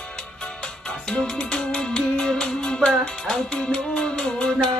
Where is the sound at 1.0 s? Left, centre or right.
Centre.